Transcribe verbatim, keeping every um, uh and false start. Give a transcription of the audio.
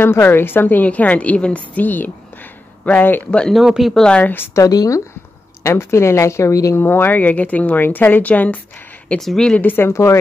Temporary, something you can't even see, right? But no, people are studying. I'm feeling like you're reading more, you're getting more intelligence. It's really disempowering.